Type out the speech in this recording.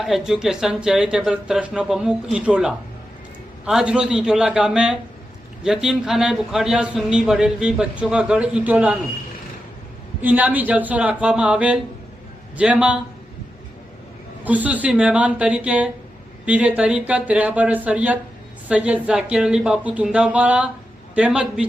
Education charitable ટ્રસ્ટનો પ્રમુખ, ઇટોલા. આજરોજ ઇટોલા ગામે યતીમખાના બુખારિયા સુન્ની બરેલવી બચ્ચો કા ઘર ઇટોલાનું ઇનામી જલસો રાખવામાં આવેલ, જેમાં ખુસુસી મહેમાન તરીકે પીરે તરીકત રહેબર શરિયત સૈયદ ઝાકિર અલી બાપુ તુંદાવાળા તેમજ.